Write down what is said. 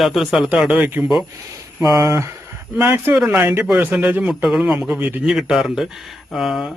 ഇല്ലാത്തൊരു സ്ഥലത്ത് അട വയ്ക്കുമ്പോൾ മാക്സിമം ഒരു 90% മുട്ടകളും നമുക്ക് വിരിഞ്ഞ് കിട്ടാറുണ്ട്.